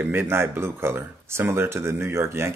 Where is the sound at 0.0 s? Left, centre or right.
Right.